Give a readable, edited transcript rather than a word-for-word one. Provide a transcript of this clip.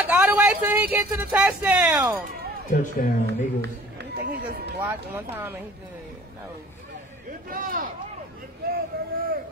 All the way till he gets to the touchdown. Touchdown, Eagles. You think he just blocked one time and he good? No. Good job. Let's go, baby.